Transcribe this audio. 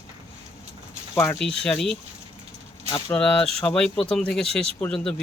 Party sari. আপনারা সবাই প্রথম থেকে শেষ পর্যন্ত।